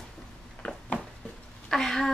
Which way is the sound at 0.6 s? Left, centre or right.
Left.